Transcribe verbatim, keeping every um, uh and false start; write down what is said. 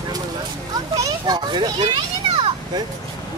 អូខេ គេគេ